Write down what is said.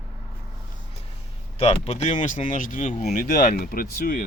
Так, подивимось на наш двигун. Ідеально працює.